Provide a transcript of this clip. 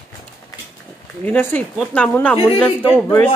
Ginasipot namon leftovers.